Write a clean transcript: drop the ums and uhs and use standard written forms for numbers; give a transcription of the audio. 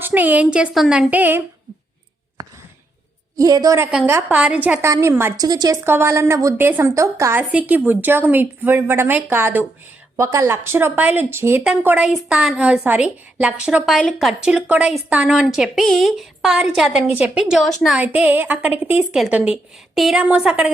ఏం చేస్తుందంటే ఏదో రకంగా పారిజాతాన్ని మచ్చిక చేసుకోవాలన్న ఉద్దేశంతో కాశీకి ఉద్యోగం ఇవ్వడమే కాదు, 1,00,000 రూపాయలు జీతం కూడా ఇస్తాను, సారీ 1,00,000 రూపాయలు ఖర్చులకు కూడా ఇస్తాను అని చెప్పి పారిజాతానికి చెప్పి జ్యోత్స్న అయితే అక్కడికి తీసుకెళ్తుంది. తీరా మోస అక్కడికి.